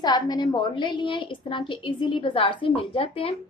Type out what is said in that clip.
साथ मैंने मोल्ड ले लिए हैं, इस तरह के इजीली बाजार से मिल जाते हैं।